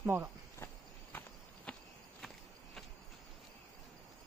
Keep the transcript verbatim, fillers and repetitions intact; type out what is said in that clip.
നോക്കാം.